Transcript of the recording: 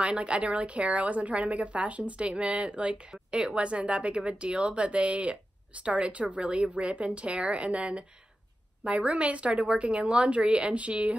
Like, I didn't really care. I wasn't trying to make a fashion statement. Like, it wasn't that big of a deal, but they started to really rip and tear. And then my roommate started working in laundry and she